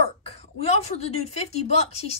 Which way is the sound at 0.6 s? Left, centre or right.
Left.